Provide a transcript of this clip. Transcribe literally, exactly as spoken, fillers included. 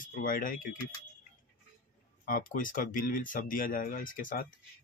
Provide है, क्योंकि आपको इसका बिल will सब दिया जाएगा इसके साथ।